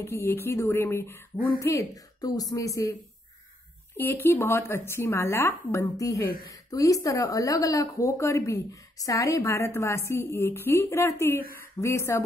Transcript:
कि एक ही दोरे में गूंथे तो उसमें से एक ही बहुत अच्छी माला बनती है। तो इस तरह अलग अलग होकर भी सारे भारतवासी एक ही रहते हैं। वे सब।